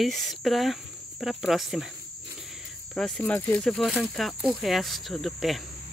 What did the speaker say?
Para a próxima. Próxima vez eu vou arrancar o resto do pé.